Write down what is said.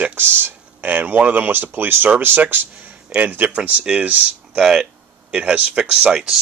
6, and one of them was the Police Service 6, and the difference is that it has fixed sights.